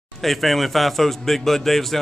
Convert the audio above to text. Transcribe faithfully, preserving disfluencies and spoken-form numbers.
Hey, family and fine folks, Big Bud Davis down.